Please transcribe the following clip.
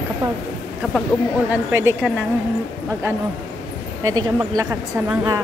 Kapag umuulan, pwede ka nang pwede ka maglakad sa mga